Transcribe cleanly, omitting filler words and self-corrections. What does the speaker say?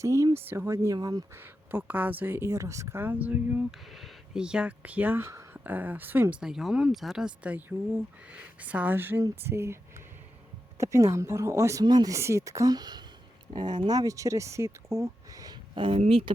Всім сьогодні вам показую і розказую, як я своїм знайомим зараз даю саджанці топінамбуру. Ось у мене сітка. Навіть через сітку мій